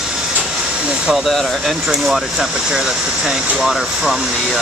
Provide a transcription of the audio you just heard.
I'm going to call that our entering water temperature. That's the tank water from the